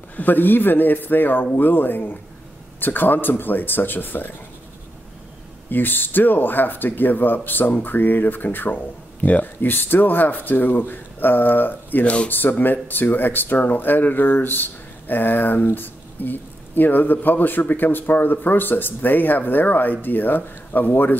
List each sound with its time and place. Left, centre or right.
0.1 s speech: left
5.7 s speech: left